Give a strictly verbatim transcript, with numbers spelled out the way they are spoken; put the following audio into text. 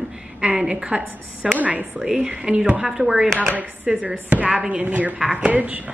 And it cuts so nicely, and you don't have to worry about like scissors stabbing into your package.